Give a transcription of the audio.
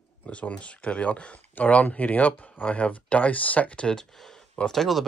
This one's clearly on. Are on, heating up. I have dissected, well, I've taken all the